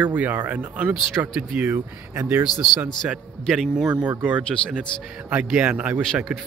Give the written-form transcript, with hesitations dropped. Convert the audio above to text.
Here we are, an unobstructed view, and there's the sunset getting more and more gorgeous. And it's, again, I wish I could